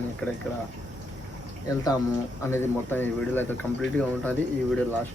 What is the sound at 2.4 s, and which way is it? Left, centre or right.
Speech, centre.